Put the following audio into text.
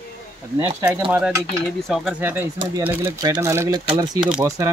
अब next item आता है, देखिए ये भी सॉकर सेट है, इसमें भी अलग अलग पैटर्न अलग अलग कलर सी तो बहुत सारा।